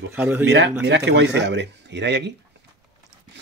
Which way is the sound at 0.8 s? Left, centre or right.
Right.